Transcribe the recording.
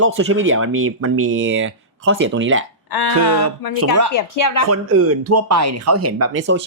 โลกโซเชียลมีเดียมันมีข้อเสียตรงนี้แหละ คือ มันมี สมมติว่า การเปรียบเทียบนะ คนอื่นทั่วไปเนี่ยเขาเห็นแบบในโซ